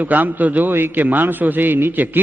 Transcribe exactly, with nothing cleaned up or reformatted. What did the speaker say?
કામ તો જોવો, એ કે માણસો છે એ નીચે.